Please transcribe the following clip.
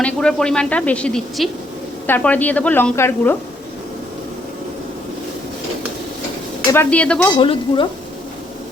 ধনে গুঁড়োর পরিমাণটা বেশি দিচ্ছি। তারপরে দিয়ে দেবো লঙ্কার গুঁড়ো। এবার দিয়ে দেবো হলুদ গুঁড়ো।